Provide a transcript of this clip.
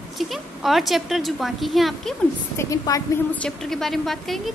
ठीक है, और चैप्टर जो बाकी हैं आपके उन सेकंड पार्ट में हम उस चैप्टर के बारे में बात करेंगे।